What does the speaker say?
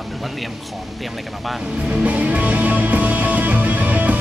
หรือว่าเตรียมของเตรียมอะไรกันมาบ้าง